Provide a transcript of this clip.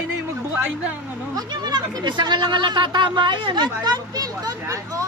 Na yung magbuka ay na ang ano. Huwag niyo muna kasi Eh, sa nga lang tatama yan eh. Don't feel, don't feel. Oh.